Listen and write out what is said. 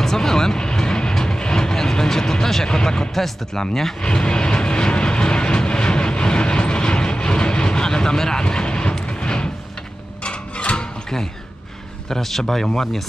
Pracowałem, więc będzie to też jako tako test dla mnie. Ale damy radę. Okej, teraz trzeba ją ładnie.